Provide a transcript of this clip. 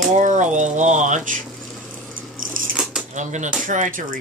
Horrible launch. I'm gonna try to